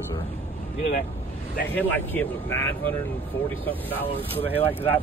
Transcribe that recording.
You know that headlight kit was $940 something for the headlight, because I